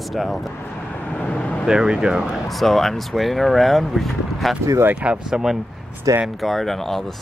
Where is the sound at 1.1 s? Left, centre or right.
Left.